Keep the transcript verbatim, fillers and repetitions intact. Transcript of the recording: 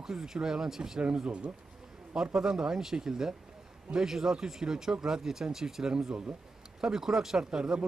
dokuz yüz kilo alan çiftçilerimiz oldu. Arpadan da aynı şekilde beş yüz altı yüz kilo çok rahat geçen çiftçilerimiz oldu. Tabii kurak şartlarda bu